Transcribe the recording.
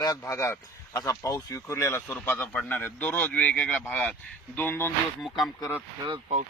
बऱ्याच भागात असा पाऊस विखुरलेला स्वरूपाचा पडणार आहे. दररोज वेगवेगळ्या भागात दोन दोन दिवस मुक्काम करत करत पाऊस.